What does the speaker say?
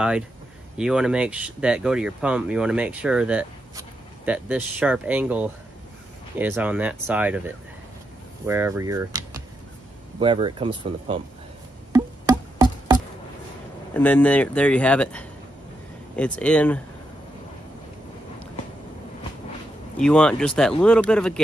You want to make that go to your pump. You want to make sure that this sharp angle is on that side of it, wherever it comes from the pump. And then there you have it. It's in. You want just that little bit of a gap.